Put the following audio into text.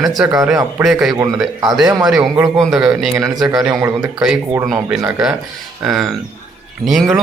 நினச்ச காரியம் அப்படியே கை கூடுனது. அதே மாதிரி உங்களுக்கும் இந்த நீங்கள் நினச்ச காரியம் உங்களுக்கு வந்து கை கூடணும் அப்படின்னாக்க நீங்களும்.